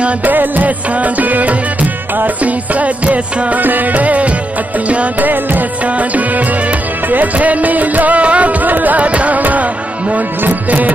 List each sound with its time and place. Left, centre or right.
0.2 s music: right